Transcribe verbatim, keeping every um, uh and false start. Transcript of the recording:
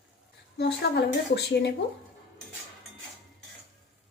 মশলা ভালোভাবে কষিয়ে নেব।